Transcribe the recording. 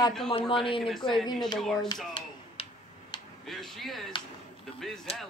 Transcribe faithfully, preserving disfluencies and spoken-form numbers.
I put my money in the grave, you know the words. So, here she is, the Biz Hell.